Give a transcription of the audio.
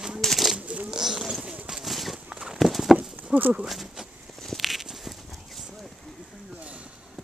Ooh. Nice.